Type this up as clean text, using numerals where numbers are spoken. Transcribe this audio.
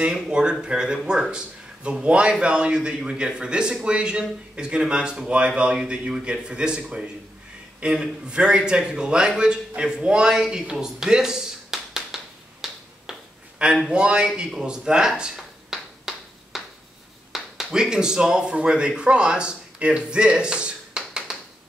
Same ordered pair that works. The y value that you would get for this equation is going to match the y value that you would get for this equation. In very technical language, if y equals this and y equals that, we can solve for where they cross if this